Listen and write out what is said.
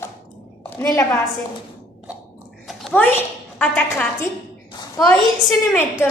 Nella base. Poi attaccati, poi se ne mettono.